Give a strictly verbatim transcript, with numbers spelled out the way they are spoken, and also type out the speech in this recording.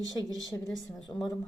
İşe girişebilirsiniz. Umarım.